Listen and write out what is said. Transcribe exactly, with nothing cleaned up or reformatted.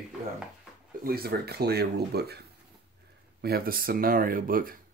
Um, at least a very clear rule book. We have the scenario book.